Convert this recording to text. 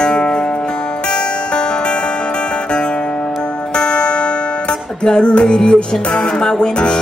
I got radiation on my windshield.